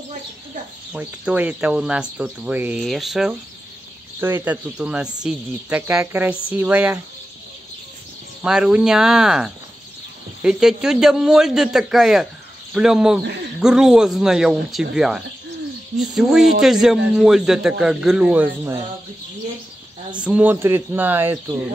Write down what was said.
Ой, кто это у нас тут вышел? Кто это тут у нас сидит такая красивая? Маруня! Это тетя Мольда такая прямо грозная у тебя. Что это за Мольда такая грозная? Смотрит на эту,